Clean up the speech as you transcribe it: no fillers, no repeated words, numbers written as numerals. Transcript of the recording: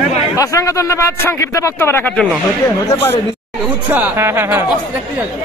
অসংখ্য ধন্যবাদ সংক্ষিপ্ত বক্তব্য রাখার জন্য। হতে পারে। হ্যাঁ হ্যাঁ হ্যাঁ।